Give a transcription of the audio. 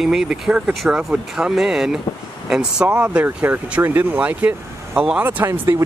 They made the caricature of would come in and saw their caricature and didn't like it. A lot of times they would